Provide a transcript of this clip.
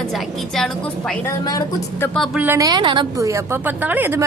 Jackie சானுக்கும் spider மேனுக்கும் சித்தப்பா புள்ளனே நினப்பு. எப்ப பார்த்தாலும் எது.